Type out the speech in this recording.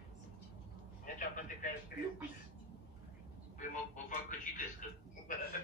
Mircea, poate că ai scris. Păi mă fac că citesc.